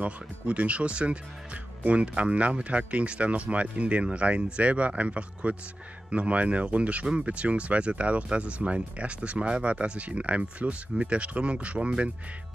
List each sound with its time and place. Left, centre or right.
0.0 s speech: right